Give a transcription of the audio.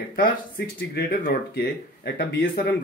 একটা 60 গ্রেডের রডকে একটা বিএসআরএম।